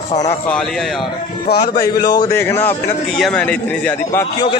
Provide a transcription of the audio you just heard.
खाना खा लिया यार। फहद भाई व्लॉग देखना, मेहनत की है मैंने इतनी ज़्यादा, बाकियों के।